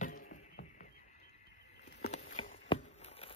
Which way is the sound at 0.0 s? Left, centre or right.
Left.